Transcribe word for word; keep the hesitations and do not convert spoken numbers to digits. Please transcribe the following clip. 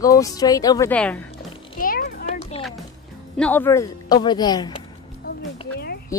Go straight over there. There or there? No, over over there. Over there?